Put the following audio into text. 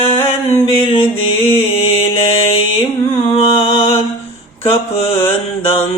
Bir dileğim var, kapından.